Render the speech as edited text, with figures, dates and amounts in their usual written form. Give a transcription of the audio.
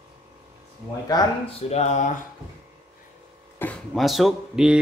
Semua ikan sudah masuk di